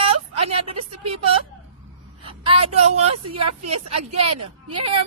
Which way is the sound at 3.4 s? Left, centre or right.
Right.